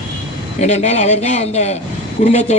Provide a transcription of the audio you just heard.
ஏனென்றால் அவர்தான் அந்த குடும்பத்தோடு.